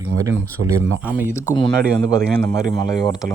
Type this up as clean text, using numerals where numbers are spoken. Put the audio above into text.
மாதிரி நம்ம சொல்லியிருந்தோம். நாம இதுக்கு முன்னாடி வந்து பார்த்திங்கன்னா இந்த மாதிரி மலையோரத்தில்.